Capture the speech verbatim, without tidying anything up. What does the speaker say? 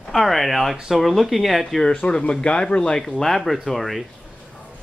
All right, Alex, so we're looking at your sort of MacGyver-like laboratory.